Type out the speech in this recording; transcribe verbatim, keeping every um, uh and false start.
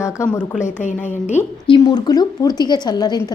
దాకా మురుకులు అయితే అయినాయండి. ఈ మురుకులు పూర్తిగా చల్లారిన.